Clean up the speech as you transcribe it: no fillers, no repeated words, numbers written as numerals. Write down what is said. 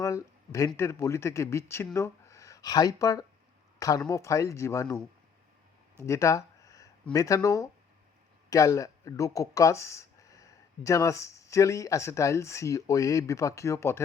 ভেন্টের পলি থেকে বিচ্ছিন্ন hyper thermophile জীবাণু, যেটা মেথানো ক্যালডোকোকাস জানাসেলি অ্যাসিটাইল সিওএ বিপাকীয় পথের।